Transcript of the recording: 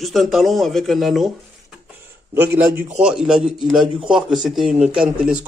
Juste un talon avec un anneau. Donc il a dû croire que c'était une canne télescopique.